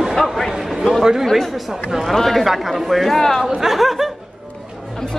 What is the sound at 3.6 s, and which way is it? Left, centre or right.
Speech, centre.